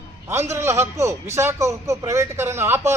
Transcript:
ఆంధ్రుల హక్కు విశాఖ హక్కు ప్రైవేటీకరణ ఆపాలి.